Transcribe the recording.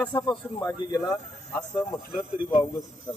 विकासापासून मागे गेला असं म्हटलं तरी वावगं.